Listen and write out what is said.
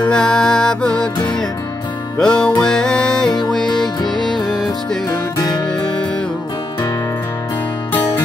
Alive again the way we used to do.